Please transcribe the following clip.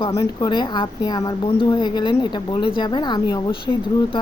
Comment করে আপনি আমার বন্ধু হয়ে গেলেন এটা বলে যাবেন, আমি অবশ্যই দ্রুত।